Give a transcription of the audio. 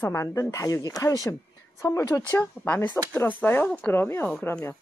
만든 다육이 칼슘. 선물 좋죠? 마음에 쏙 들었어요? 그러면.